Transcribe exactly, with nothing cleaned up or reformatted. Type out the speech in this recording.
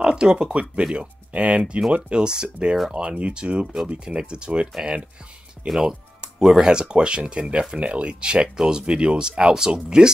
I'll throw up a quick video. And you know what? It'll sit there on YouTube. It'll be connected to it. And, you know, whoever has a question can definitely check those videos out. So this